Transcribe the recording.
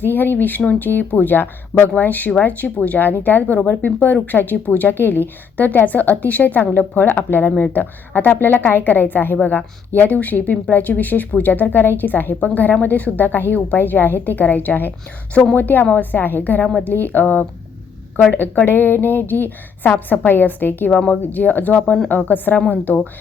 श्रीहरी विष्णूंची पूजा, भगवान शिवाची पूजा आणि त्याचबरोबर पिंपळ वृक्षाची पूजा केली तर त्याचं अतिशय चांगलं फळ आपल्याला मिळतं. आता आपल्याला काय करायचं आहे बघा, या दिवशी पिंपळाची विशेष पूजा तर करायचीच आहे, पण घरामध्ये सुद्धा काही उपाय जे आहेत ते करायचे आहे. सोमवती अमावस्या आहे, घरामधली कडेने जी साफसफाई असते किंवा मग जो आपण कचरा म्हणतो.